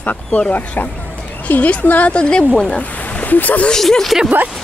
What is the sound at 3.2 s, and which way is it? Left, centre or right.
Speech, left.